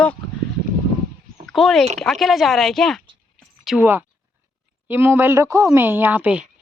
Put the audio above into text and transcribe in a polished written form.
कौन है? अकेला जा रहा है क्या चूहा? ये मोबाइल रखो मैं यहाँ पे.